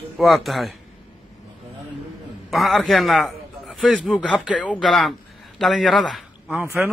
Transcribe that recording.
Waa tahay, waxaan arkaynaa Facebook habka ay u galaan dhalinyarada.